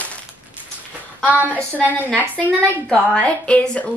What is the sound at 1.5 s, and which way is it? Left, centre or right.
Speech, left.